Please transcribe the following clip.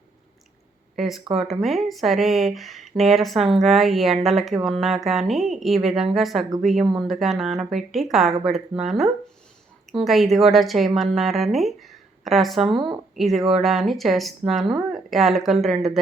వేసుకోవటమే. సరే, నీరసంగా ఈ ఎండలకి ఉన్నా కానీ ఈ విధంగా సగ్గుబియ్యం ముందుగా నానబెట్టి కాగబెడుతున్నాను. ఇంకా ఇది కూడా చేయమన్నారని రసము ఇది కూడా అని చేస్తున్నాను. యాలకులు 2.